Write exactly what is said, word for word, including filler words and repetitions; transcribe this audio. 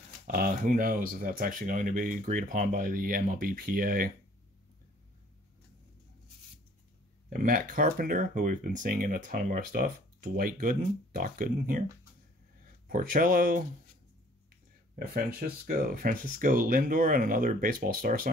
Uh, who knows if that's actually going to be agreed upon by the M L B P A. And Matt Carpenter, who we've been seeing in a ton of our stuff. Dwight Gooden, Doc Gooden here. Porcello, Francisco, Francisco Lindor, and another baseball star sign.